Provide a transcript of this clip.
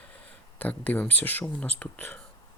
Так, дивимося, що у нас тут.